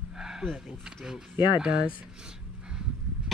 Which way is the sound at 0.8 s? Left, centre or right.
Centre.